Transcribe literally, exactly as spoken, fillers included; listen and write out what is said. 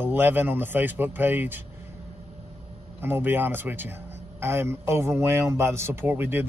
eleven on the Facebook page. I'm gonna be honest with you. I am overwhelmed by the support we did.